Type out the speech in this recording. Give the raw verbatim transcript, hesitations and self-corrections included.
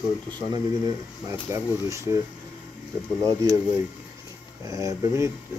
تورنتو Sun هم یه دونه مطلب گذاشته، The Bloodier Way. ببینید.